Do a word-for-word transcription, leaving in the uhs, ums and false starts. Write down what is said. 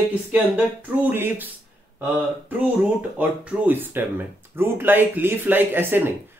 किसके अंदर? True leaves, true root और ट्रू स्टेम में। Root like, leaf like ऐसे नहीं।